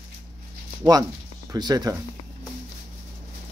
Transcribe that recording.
One preset。